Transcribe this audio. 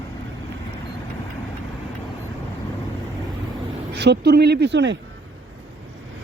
70 মিলি পিছনে।